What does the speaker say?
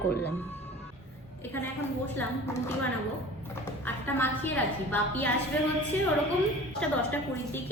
করলাম। এখানে এখন বসলাম, রুটি বানাবো। আটটা মাখিয়ে রাখি, বাপি আসবে হচ্ছে ওরকম 10টা 20-র দিকে।